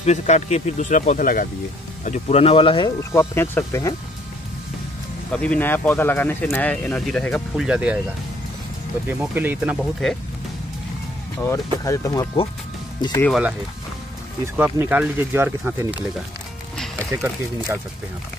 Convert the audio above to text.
इसमें से काट के फिर दूसरा पौधा लगा दिए, और जो पुराना वाला है उसको आप फेंक सकते हैं। कभी भी नया पौधा लगाने से नया एनर्जी रहेगा, फूल ज़्यादा आएगा। तो डेमो के लिए इतना बहुत है। और दिखा देता हूँ आपको, जैसे ये वाला है, इसको आप निकाल लीजिए, जड़ के साथ ही निकलेगा, ऐसे करके भी निकाल सकते हैं आप।